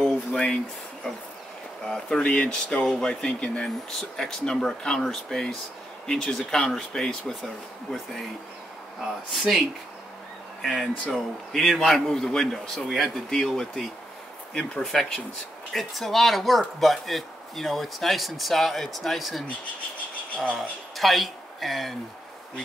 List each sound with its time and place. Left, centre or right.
0.0 s a sound: centre
1.9 s speech: centre
3.9 s speech: centre
6.3 s speech: centre
9.4 s speech: centre
14.5 s speech: centre
14.8 s speech: centre
20.5 s speech: centre